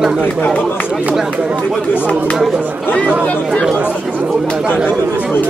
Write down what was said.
Agbára.